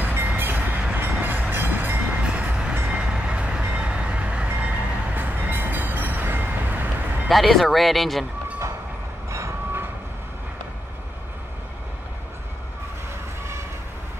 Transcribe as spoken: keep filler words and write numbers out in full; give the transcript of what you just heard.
That is a red engine.